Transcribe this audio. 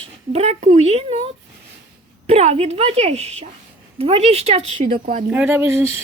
Brakuje no prawie 20. 23 dokładnie. Robisz.